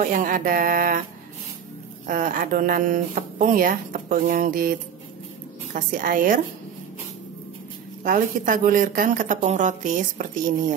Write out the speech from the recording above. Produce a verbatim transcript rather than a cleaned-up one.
Yang ada eh, adonan tepung ya, tepung yang dikasih air. Lalu kita gulirkan ke tepung roti seperti ini ya.